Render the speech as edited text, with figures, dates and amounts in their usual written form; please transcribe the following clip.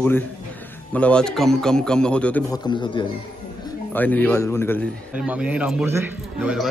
मतलब आवाज़ कम कम कम होते होते बहुत कम होती जा रही है। आई नहीं आवाज़ वो निकल रही। अरे मामी नहीं रामपुर से।